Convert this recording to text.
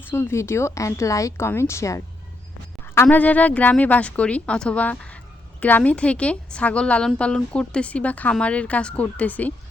Full video and like, comment, share. আমরা যারা গ্রামে বাস করি অথবা গ্রামে থেকে ছাগল লালন পালন করতেছি বা খামারের কাজ করতেছি,